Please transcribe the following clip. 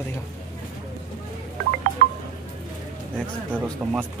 देख सकते हो दोस्तों, मस्त।